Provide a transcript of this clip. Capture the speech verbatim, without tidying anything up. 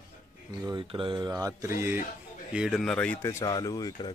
ఇంకో ఇక్కడ రాత్రి ఏడున్నర అయితే చాలు ఇక్కడ.